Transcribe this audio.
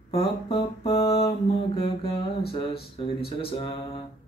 Pa pa pa ma ga ga sa sa ga ni sa ga sa.